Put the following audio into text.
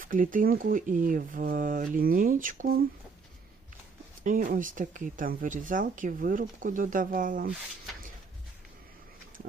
В клітинку і в лінійку. І ось такі там вирізалки, вирубку додавала.